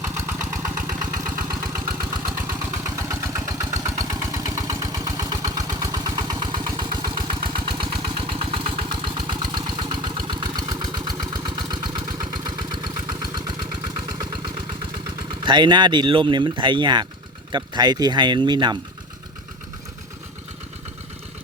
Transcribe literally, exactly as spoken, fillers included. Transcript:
ไถนาดินลมนี่มันไถยากกับไถที่ไฮ่มันมีน้ำ